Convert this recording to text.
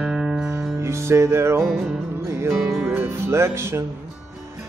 You say they're only a reflection.